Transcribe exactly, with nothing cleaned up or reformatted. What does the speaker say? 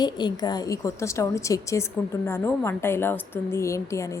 ఇంకా ఈ కొత్త స్టవ్ని చెక్ చేసుకుంటున్నాను, మంట ఎలా వస్తుంది ఏంటి అని.